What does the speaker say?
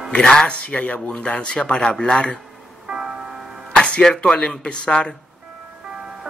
Gracia y abundancia para hablar, acierto al empezar.